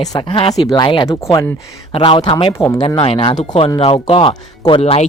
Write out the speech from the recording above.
สัก 50 ไลค์แหละทุกคนเราทำให้ผมกันหน่อยนะ ทุกคนเราก็กดไลค์